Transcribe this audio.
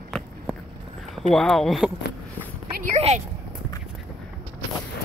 Wow. In your head.